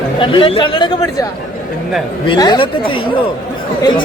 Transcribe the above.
കന്നഡൊക്കെ പഠിച്ചാ? പിന്നെ വില്ലനൊക്കെ ചെയ്യോ?